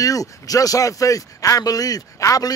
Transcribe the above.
You just have faith and believe. I believe.